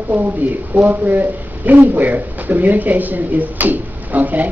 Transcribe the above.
Be it corporate, anywhere, communication is key, okay?